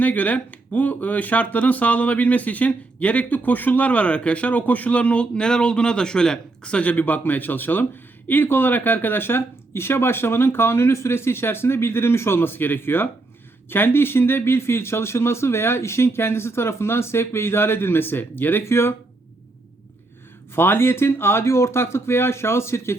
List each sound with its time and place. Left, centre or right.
0.0 s speech: left
18.6 s speech: left
20.6 s speech: left